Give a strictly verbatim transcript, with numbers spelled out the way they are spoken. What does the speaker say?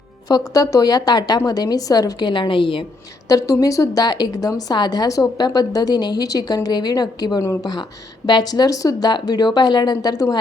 फक्त तो या ताटामध्ये मी सर्व केला नाही आहे. तर तुम्हीसुद्धा एकदम साध्या सोप्या पद्धतीने ही चिकन ग्रेव्ही नक्की बनवून पहा. बॅचलर्ससुद्धा व्हिडिओ पाहिल्यानंतर तुम्हाला.